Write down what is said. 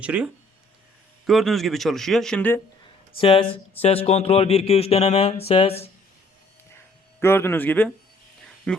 Geçiriyor. Gördüğünüz gibi çalışıyor. Şimdi ses, ses kontrol 1 2 3 deneme, ses. Gördüğünüz gibi.